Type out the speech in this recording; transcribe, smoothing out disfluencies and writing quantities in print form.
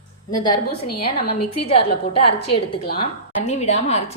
இந்த தர்பூசணியை நம்ம மிக்சி ஜாரில் போட்டு அரைச்சி எடுத்துக்கலாம். தண்ணி விடாமல் அரைச்சி.